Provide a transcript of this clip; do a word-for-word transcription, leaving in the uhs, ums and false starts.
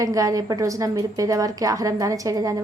రేపటి రోజున మీరు పేదవారికి ఆహారం దానం చేయడం. దాని.